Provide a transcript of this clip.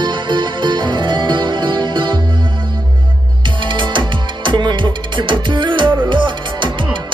Que por ti, la.